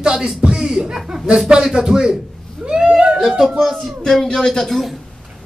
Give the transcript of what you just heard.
État d'esprit, n'est-ce pas les tatoués? Lève ton poing si t'aimes bien les tatous.